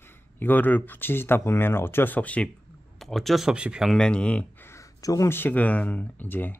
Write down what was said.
이거를 붙이시다 보면 어쩔 수 없이 벽면이 조금씩은 이제